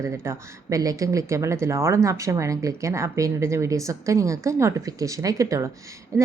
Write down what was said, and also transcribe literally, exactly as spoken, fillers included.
കേട്ടോ. Bell icon click ചെയ്യുമ്പോൾ അതിൽ ഓൾ എന്ന ഓപ്ഷൻ വേണം ക്ലിക്ക് ചെയ്യാൻ. അപ്പോൾ ഇടുന്ന വീഡിയോസൊക്കെ നിങ്ങൾക്ക് നോട്ടിഫിക്കേഷനായി കിട്ടുള്ളൂ.